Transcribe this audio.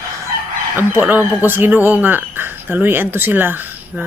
Ampo naman po ko sa Ginoo nga kaluyan to sila nga.